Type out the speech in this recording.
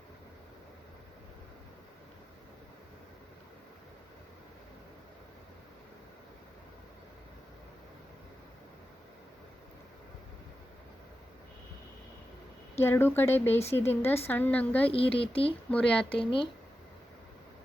ಎರಡೂ ಕಡೆ ಬೇಯಿಸಿದಿಂದ ಸಣ್ಣಂಗೆ ಈ ರೀತಿ ಮುರಿಯಾತೇನಿ.